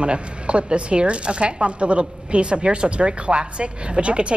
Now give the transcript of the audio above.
I'm going to clip this here. Okay. Bump the little piece up here so it's very classic, but you could take